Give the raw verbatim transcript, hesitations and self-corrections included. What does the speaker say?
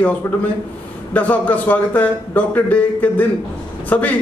Hospital में। Doctor साहब, आपका स्वागत है। डॉक्टर डे के दिन सभी।